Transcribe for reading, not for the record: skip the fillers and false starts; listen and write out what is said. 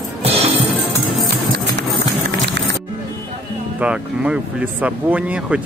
Так, мы в Лиссабоне, хоть